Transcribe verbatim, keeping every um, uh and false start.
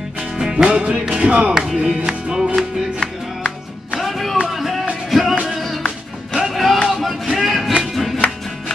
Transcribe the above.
I drink coffee and smoke big cigars. I knew I had it coming. I know I can't be free.